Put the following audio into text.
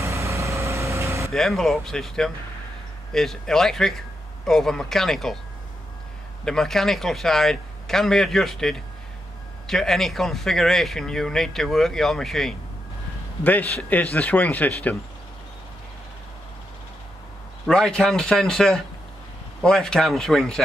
The envelope system is electric over mechanical. The mechanical side can be adjusted to any configuration you need to work your machine. This is the swing system. Right hand sensor, left hand swing sensor.